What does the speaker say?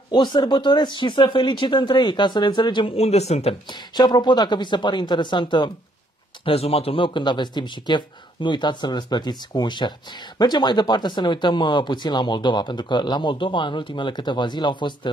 O sărbătoresc și să felicit între ei, ca să ne înțelegem unde suntem. Și apropo, dacă vi se pare interesantă rezumatul meu, când aveți timp și chef, nu uitați să-l răsplătiți cu un share. Mergem mai departe să ne uităm puțin la Moldova, pentru că la Moldova în ultimele câteva zile au fost